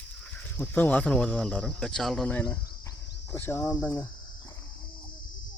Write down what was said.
మొత్తం వాసన పోతుంది అంటారు. చాలా నాయన ప్రశాంతంగా.